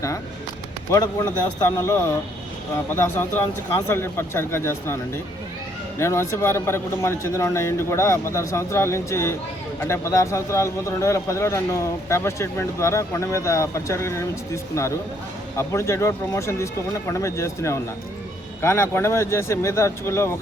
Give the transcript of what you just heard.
కోటప్పకొండ దేవస్థానంలో 16 సంవత్సరాల నుంచి కాన్సల్టెంట్ పరిచారగా చేస్తున్నానండి. నేను వంశపారంపర్య కుటుంబానికి చెందిన అయ్యిండి కూడా 16 సంవత్సరాల నుంచి, అంటే 16 సంవత్సరాల ముందు 2010లో నన్ను పేపర్ స్టేట్మెంట్ ద్వారా కొండ మీద పరిచారగా నిర్మించి తీసుకున్నారు. అప్పటి నుంచి ఎటువంటి ప్రమోషన్ తీసుకోకుండా కొండ మీద చేస్తూనే ఉన్నా. కానీ ఆ కొండ మీద చేసే మిగతా అర్చకుల్లో ఒక